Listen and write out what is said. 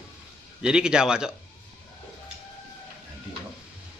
Jadi ke Jawa, Cok. Jadi, Cok.